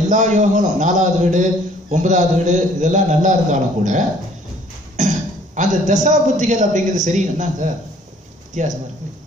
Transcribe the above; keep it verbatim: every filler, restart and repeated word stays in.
எல்லா யோகங்களும் நாலாவது வீடு ஒன்பதாவது வீடு இதெல்லாம் நல்லா இருந்தாலும் கூட அந்த தசா புத்திகள் அப்படிங்கிறது சரி. என்ன சார் வித்தியாசமா இருக்கு?